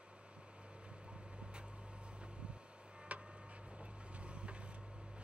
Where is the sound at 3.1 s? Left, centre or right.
Right.